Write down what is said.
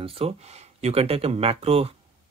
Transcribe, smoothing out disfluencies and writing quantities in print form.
So you can take a macro.